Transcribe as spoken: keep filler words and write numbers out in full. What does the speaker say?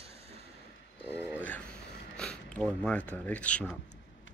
Oj. Ovo je majeta električna.